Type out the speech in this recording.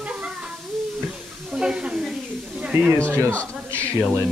He is just chilling.